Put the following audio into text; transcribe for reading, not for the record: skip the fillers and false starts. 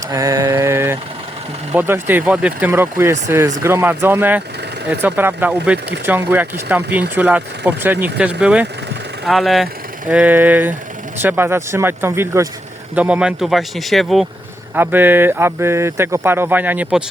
Bo dość tej wody w tym roku jest zgromadzone. Co prawda ubytki w ciągu jakichś tam 5 lat poprzednich też były, ale trzeba zatrzymać tą wilgoć do momentu właśnie siewu, aby tego parowania nie potrzebować.